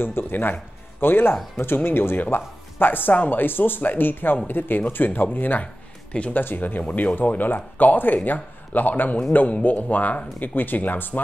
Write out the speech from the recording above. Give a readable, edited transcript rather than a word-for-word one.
Tương tự thế này. Có nghĩa là nó chứng minh điều gì hả các bạn? Tại sao mà ASUS lại đi theo một cái thiết kế nó truyền thống như thế này? Thì chúng ta chỉ cần hiểu một điều thôi, đó là có thể nhá, là họ đang muốn đồng bộ hóa những cái quy trình làm.